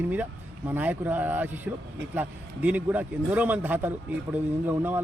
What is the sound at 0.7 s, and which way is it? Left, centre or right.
A man's voice, centre.